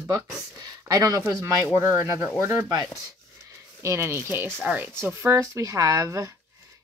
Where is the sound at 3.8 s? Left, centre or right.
Right.